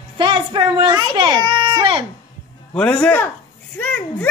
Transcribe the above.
Fat sperm whale spin. Swim. What is it? Swim.